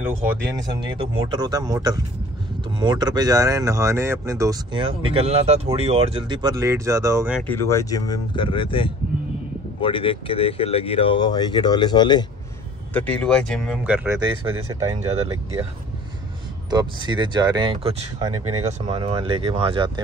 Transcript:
लोग हौदियाँ नहीं समझेंगे तो मोटर होता है, मोटर, तो मोटर पे जा रहे हैं नहाने अपने दोस्त के यहाँ। निकलना था थोड़ी और जल्दी पर लेट ज़्यादा हो गए हैं। टीलू भाई जिम विम कर रहे थे, बॉडी देख के देखे लग ही रहा होगा भाई के डोले सोले। तो टीलू भाई जिम विम कर रहे थे, इस वजह से टाइम ज़्यादा लग गया। तो अब सीधे जा रहे हैं, कुछ खाने पीने का सामान वामान लेके वहाँ जाते हैं।